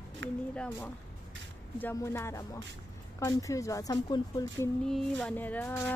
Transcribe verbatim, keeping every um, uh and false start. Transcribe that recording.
यिनी र म, जमुना र म कन्फ्युज भएछौँ कुन फुल किन्ने भनेर।